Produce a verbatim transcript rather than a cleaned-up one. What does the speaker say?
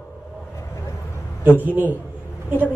อยู่ที่นี่ ไม่ต้อง